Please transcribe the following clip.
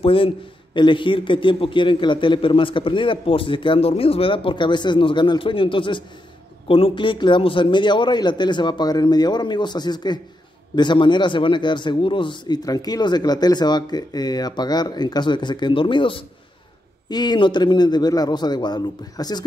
Pueden elegir qué tiempo quieren que la tele permanezca prendida por si se quedan dormidos, ¿verdad? Porque a veces nos gana el sueño. Entonces, con un clic le damos en media hora y la tele se va a apagar en media hora, amigos. Así es que de esa manera se van a quedar seguros y tranquilos de que la tele se va a apagar en caso de que se queden dormidos y no terminen de ver La Rosa de Guadalupe. Así es que